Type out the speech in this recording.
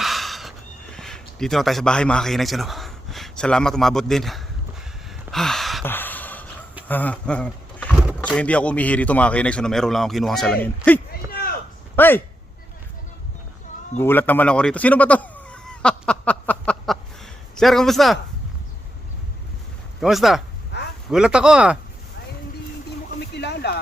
Dito na tayo sa bahay, mga kainags, ano. Salamat, umabot din. So hindi ako umihi rito, mga kainags, ano, meron lang akong kinuhang salamin. Hey! Hey! Gulat naman ako rito. Sino ba to? Sir, kamusta? Kamusta? Gulat ako ah. Ay, hindi mo kami kilala.